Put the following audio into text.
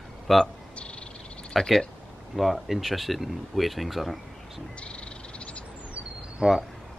But I get like interested in weird things like that. So. Right.